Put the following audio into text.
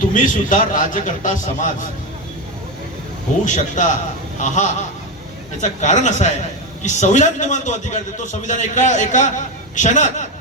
तुम्ही सुद्धा राजकर्ता समाज होऊ शकता आहात. याचं कारण असं आहे की संविधान तुम्हाला तो अधिकार देतो. संविधान एका एका क्षणात.